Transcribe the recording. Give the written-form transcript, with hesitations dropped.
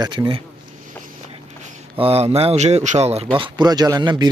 Həyətini. Mən uje uşaqlar, bax bura gələndən bir.